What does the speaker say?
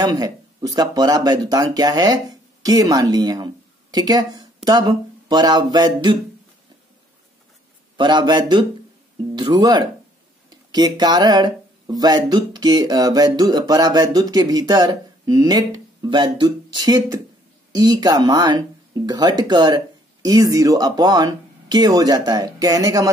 है उसका परावैद्युतांक क्या है, के मान लिए हम, ठीक है। तब परावैद्युत ध्रुवण के कारण परावैद्युत के भीतर नेट वैद्युत क्षेत्र E का मान घटकर E0 upon K हो जाता है। कहने का